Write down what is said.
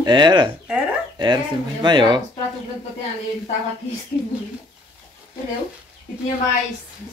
Era? Era? Era, sempre maior. Os pratos grandes que eu tenho ali, ele não tava aqui, esqueci. Entendeu? E tinha mais.